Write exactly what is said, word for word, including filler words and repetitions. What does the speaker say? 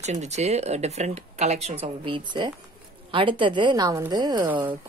பிடிச்சிருந்துச்சு, different collections of beads. அடுத்தது நான் வந்து.